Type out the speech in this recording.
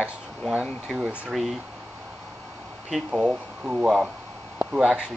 Next 1, 2, or 3 people who actually.